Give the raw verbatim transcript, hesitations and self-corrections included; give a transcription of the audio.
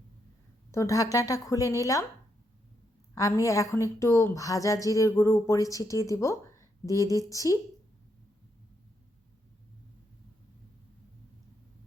তো ঢাকনাটা খুলে নিলাম। আমি এখন একটু ভাজা জিরের গুঁড়ো উপরে ছিটিয়ে দিব, দিয়ে দিচ্ছি।